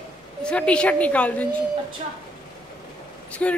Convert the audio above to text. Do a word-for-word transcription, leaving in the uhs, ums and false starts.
इसका T shirt निकाल दीजिए। अच्छा। इसको।